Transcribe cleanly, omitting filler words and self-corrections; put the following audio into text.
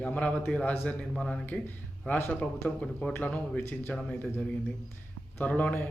అమరావతి రాజధాని నిర్మాణానికి రాష్ట్ర ప్రభుత్వం కొన్ని కోట్లను వెచ్చించడం అయితే జరిగింది. త్వరలోనే.